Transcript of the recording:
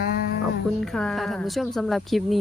ขอบคุณค่ะ ค่ะท่านผู้ชมสำหรับคลิปนี้